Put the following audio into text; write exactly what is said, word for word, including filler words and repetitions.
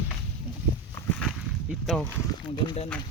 Ito, maganda na.